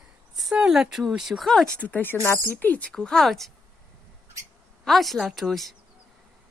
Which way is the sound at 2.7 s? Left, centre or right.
Centre.